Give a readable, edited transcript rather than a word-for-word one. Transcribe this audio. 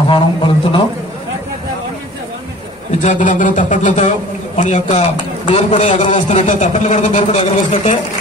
ఆహ్వానం పలుకుతున్నాం. విద్యార్థులందరూ తప్పట్లతో మన యొక్క మీరు కూడా ఎగరవేస్తున్నట్టే, తప్పట్లు కొడితే మీరు కూడా ఎగరవేస్తున్నట్టే.